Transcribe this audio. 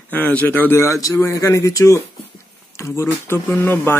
সেটাও দেওয়া আছে। এবং এখানে কিছু গুরুত্বপূর্ণ।